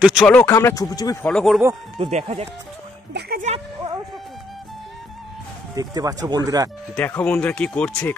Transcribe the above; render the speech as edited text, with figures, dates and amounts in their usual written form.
তো চলো ওকে আমরা চুপি চুপি ফলো করবো। তো দেখা যাক, দেখা যাক ওর সাথে। দেখতে পাচ্ছ বন্ধুরা, দেখো বন্ধুরা কি করছে।